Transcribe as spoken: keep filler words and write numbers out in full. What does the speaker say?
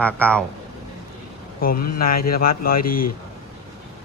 ห้าเก้า ผมนายธีรพัฒน์ ลอยดี